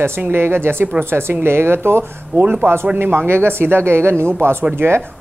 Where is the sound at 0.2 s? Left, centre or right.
Right.